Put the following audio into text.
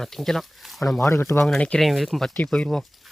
திங்கலாம். ஆனால் மாடு கட்டுவாங்கன்னு நினைக்கிறேன். எதுக்கும் பற்றி போயிடுவோம்.